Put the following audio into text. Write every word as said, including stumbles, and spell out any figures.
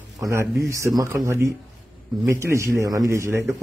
On a dit seulement quand on a dit, mettez les gilets, on a mis les gilets.